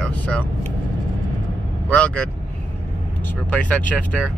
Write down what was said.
So we're all good. Just replace that shifter.